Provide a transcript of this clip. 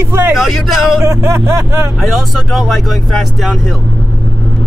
No, you don't. I also don't like going fast downhill.